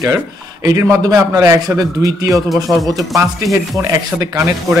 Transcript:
এটির মাধ্যমে আপনারা একসাথে দুইটি অথবা সর্বোচ্চ 5টি হেডফোন একসাথে কানেক্ট করে।